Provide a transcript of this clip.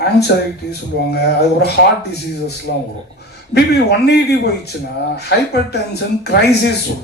Anxiety சொல்லுவாங்க. அதுக்கப்புறம் heart டிசீசஸ்லாம் வரும். பிபி 180 போயிடுச்சுன்னா hyper tension crisis சொல்லுவாங்க.